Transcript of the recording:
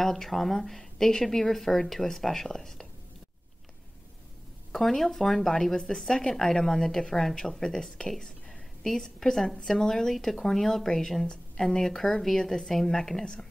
Mild trauma, they should be referred to a specialist. Corneal foreign body was the second item on the differential for this case. These present similarly to corneal abrasions and they occur via the same mechanism.